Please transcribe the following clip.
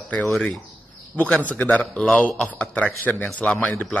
Teori, bukan sekedar law of attraction yang selama ini dipelajari.